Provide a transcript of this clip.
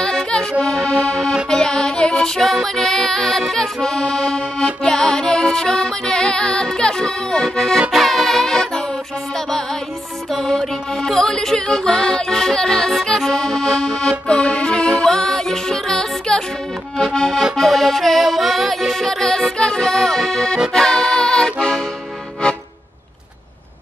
Откажу, я ни в чем не откажу, я ни в чем не откажу. Эй, множество историй, коли желаешь, расскажу, коли желаешь, расскажу, коли желаешь, расскажу. Эй!